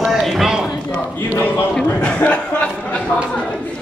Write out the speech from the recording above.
You.